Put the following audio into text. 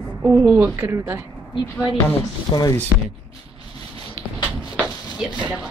О, круто. И творение. А ну, становись в ней. Детка, давай.